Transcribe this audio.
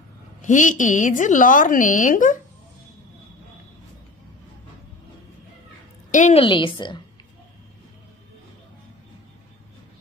He is learning English.